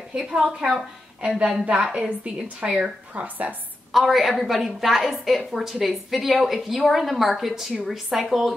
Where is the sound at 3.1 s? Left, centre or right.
Right.